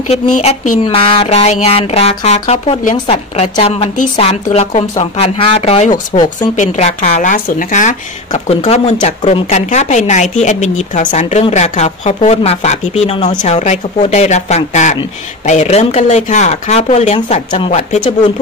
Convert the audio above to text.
คลิปนี้แอดมินมารายงานราคาข้าวโพดเลี้ยงสัตว์ประจำวันที่ 3 ตุลาคม 2566 ซึ่งเป็นราคาล่าสุดนะคะ ขอบคุณข้อมูลจากกรมการค้าภายในที่แอดมินหยิบข่าวสารเรื่องราคาข้าวโพดมาฝากพี่ๆน้องๆชาวไร่ข้าวโพดได้รับฟังกัน ไปเริ่มกันเลยค่ะ ข้าวโพดเลี้ยงสัตว์จังหวัดเพชรบูรณ์